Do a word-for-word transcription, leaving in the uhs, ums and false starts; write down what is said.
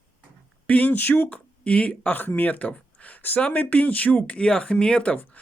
Пінчук і Ахметов. Саме Пінчук і Ахметов.